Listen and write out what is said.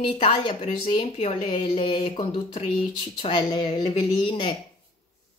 In Italia, per esempio, le conduttrici, cioè le veline,